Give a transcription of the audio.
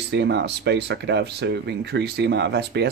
The amount of space I could have, so increase the amount of SBS.